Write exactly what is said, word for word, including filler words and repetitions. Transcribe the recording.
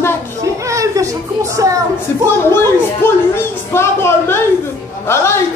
C'est elle que ça concerne! C'est pas moi, c'est pas lui, c'est pas la barmaid! Arrête!